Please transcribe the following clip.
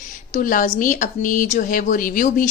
तो लाजमी अपनी जो है वो रिव्यू भी।